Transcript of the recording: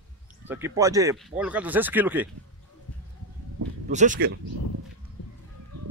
Isso aqui pode colocar 200 quilos aqui. 200 quilos.